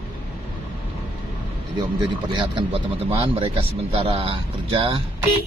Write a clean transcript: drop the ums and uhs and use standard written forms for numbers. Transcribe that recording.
Jadi Om Joni perlihatkan buat teman-teman, mereka sementara kerja.